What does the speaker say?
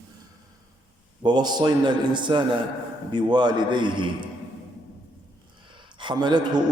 Ve vassayna insana bivalideyhi. Hamelethu.